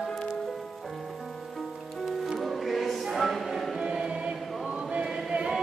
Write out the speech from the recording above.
Tu che sei per me come.